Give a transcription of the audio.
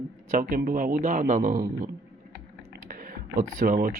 Całkiem była udana, no. Odsyłam.